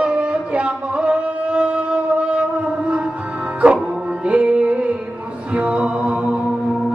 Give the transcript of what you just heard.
Te amo con emoción.